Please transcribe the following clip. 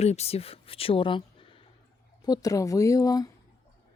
Трипсів вчора потравила.